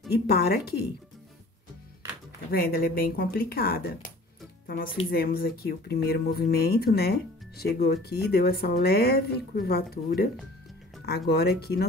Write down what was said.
E para aqui. Tá vendo? Ela é bem complicada. Então, nós fizemos aqui o primeiro movimento, né? Chegou aqui, deu essa leve curvatura. Agora, aqui nós